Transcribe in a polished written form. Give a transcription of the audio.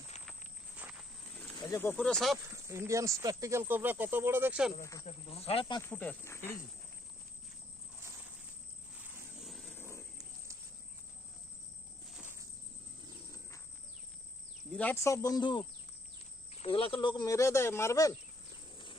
এই যে গোখুরে সাপ, Indian spectacled cobra, কত বড় দেখছেন, 5.5 ফুটের। বিরাট সাপ বন্ধু, এগুলাকে লোক মেরে দেয়, মারবেন?